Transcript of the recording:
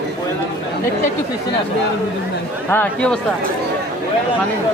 একটু একটু পিছনে আসো। হ্যাঁ, কি অবস্থা? মানে।